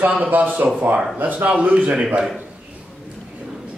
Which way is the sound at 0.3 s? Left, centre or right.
Right.